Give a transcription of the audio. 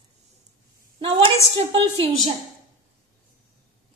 Now what is triple fusion?